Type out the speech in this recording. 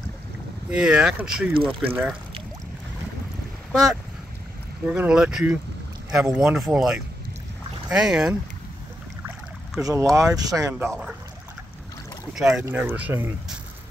Yeah, I can see you up in there. But we're going to let you have a wonderful life. And there's a live sand dollar, which I had never seen.